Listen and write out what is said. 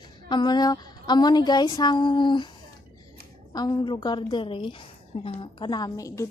Amo ni guys ang lugar diri na kanami gid.